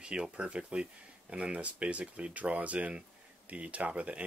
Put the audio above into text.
Heal perfectly, and then this basically draws in the top of the